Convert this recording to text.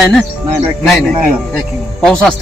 आहे ना? नाही, नाही, पाऊस.